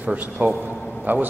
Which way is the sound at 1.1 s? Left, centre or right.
Right.